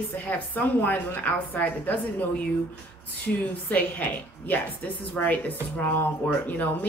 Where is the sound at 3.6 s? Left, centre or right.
Left.